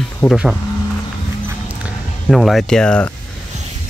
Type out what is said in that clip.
Hu rau soj. Nug lawv tias